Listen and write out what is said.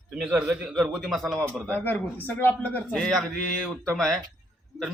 तुम्ही घरगुती घरगुती मसाला वापरताय? घरगुती, सगळं आपलं घरचं. हे अगदी उत्तम आहे. तर.